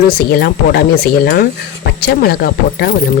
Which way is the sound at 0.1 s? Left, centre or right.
Left.